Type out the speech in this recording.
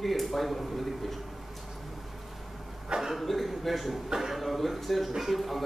Care by the orthopedic patient. The orthopedic patient, the orthopedic surgeon should.